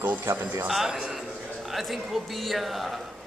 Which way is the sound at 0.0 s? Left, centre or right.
Right.